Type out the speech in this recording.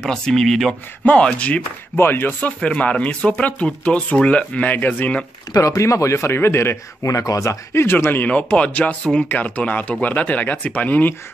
Prossimi video. Ma oggi voglio soffermarmi soprattutto sul magazine. Però prima voglio farvi vedere una cosa. Il giornalino poggia su un cartonato. Guardate ragazzi, Panini.